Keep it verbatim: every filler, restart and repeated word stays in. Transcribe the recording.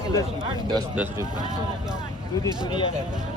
દસ દસ રૂપિયા. દૂધી તુરિયા.